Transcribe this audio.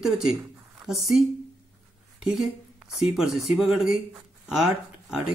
बचे 80। ठीक है, सी पर से सी पर कट गई, 8 8।